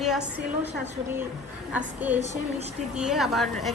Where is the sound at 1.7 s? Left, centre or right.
Centre.